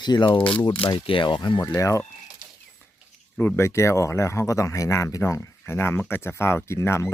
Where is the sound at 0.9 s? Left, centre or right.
Left.